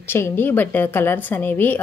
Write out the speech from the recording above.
చేయండి. But colours అనేవి